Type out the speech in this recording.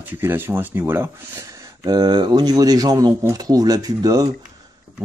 Articulation à ce niveau-là. Au niveau des jambes, donc on retrouve la pub Dove.